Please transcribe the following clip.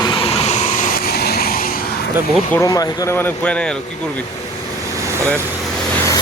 মানে বহুত গৰম, সেইকাৰণে মানে উপায় নাই আৰু কি কৰিবি মানে।